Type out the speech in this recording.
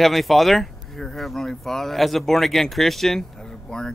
Heavenly Father, Dear Heavenly Father, as a born-again Christian, as a born